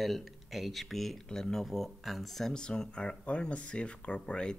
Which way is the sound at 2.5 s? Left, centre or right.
Centre.